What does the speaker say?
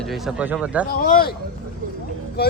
જોઈ શકો છો બધા.